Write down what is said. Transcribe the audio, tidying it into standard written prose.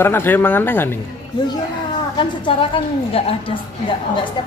Karena ada yang mangan nggak nih? Ya iyalah, kan secara kan nggak ada, nggak setiap.